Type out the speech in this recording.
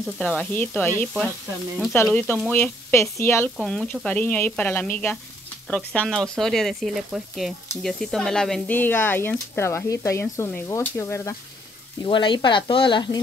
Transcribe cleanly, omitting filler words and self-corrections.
Su trabajito ahí, pues. Un saludito muy especial con mucho cariño ahí para la amiga Roxana Osorio, decirle pues que Diosito me la bendiga ahí en su trabajito, ahí en su negocio, ¿verdad? Igual ahí para todas las lindas.